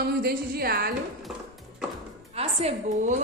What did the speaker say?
Os dentes de alho, a cebola.